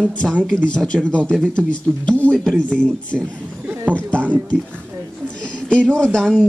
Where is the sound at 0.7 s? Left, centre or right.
Left.